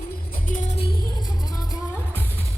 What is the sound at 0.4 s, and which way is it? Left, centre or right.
Music, left.